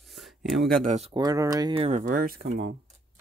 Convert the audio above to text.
And we got the Squirtle right here, reverse. Come on.